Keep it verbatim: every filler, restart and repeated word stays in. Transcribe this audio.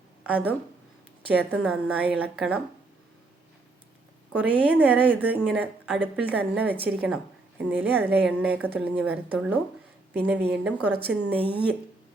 അതും ചേർത്ത് നന്നായി ഇളക്കണം. കുറേ നേരം ഇത് ഇങ്ങനെ അടുപ്പിൽ തന്നെ വെച്ചിരിക്കണം, എന്നാലേ അതിലെ എണ്ണയൊക്കെ തെളിഞ്ഞ് വരത്തുള്ളൂ. പിന്നെ വീണ്ടും കുറച്ച് നെയ്യ്.